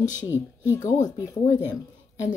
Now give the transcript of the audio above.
Sheep, he goeth before them, and the